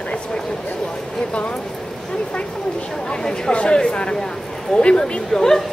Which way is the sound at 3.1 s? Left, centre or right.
Left.